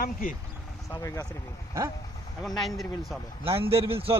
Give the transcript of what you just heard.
নাম কি? সাবেক গাছের বিল। হ্যাঁ, এখন নাইনদের বিল চলে। নাইনদের বিল চলে।